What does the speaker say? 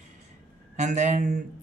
And then